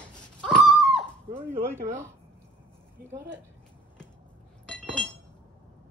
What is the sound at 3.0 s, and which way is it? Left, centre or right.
Speech, right.